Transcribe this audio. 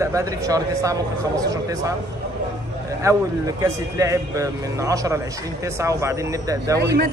بدري في شهر 9، ممكن 15/9. أول كاس يتلعب من 10 ل 20/9، وبعدين نبدا الدوري.